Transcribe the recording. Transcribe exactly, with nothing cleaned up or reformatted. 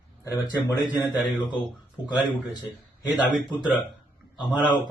ત્યારે વચ્ચે મળે છે ને ત્યારે એ લોકો પુકારી ઉઠે છે, "હે દાવીદ પુત્ર, અમારા.